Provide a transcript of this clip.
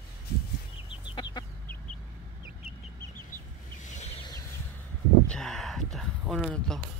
자, 또 오늘은 또.